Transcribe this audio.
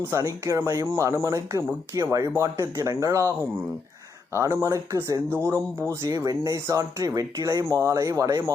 சனிக்கிழமையும் அனுமனுக்கு முக்கிய வழிபாட்டு தினங்கள் ஆகும். அனுமனுக்கு செந்தூரம் பூசி வெண்ணெய் சாற்றி வெற்றிலை மாலை வடை.